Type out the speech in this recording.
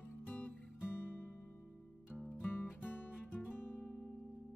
(no speech)